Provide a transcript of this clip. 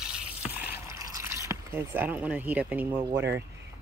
Because I don't want to heat up any more water.